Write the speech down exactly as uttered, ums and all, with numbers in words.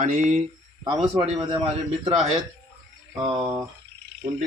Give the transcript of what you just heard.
आणि तामसवाडीमध्ये माझे मित्र आहेत अं, पुंडलिक.